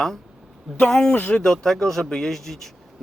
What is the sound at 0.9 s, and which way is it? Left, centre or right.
Speech, centre.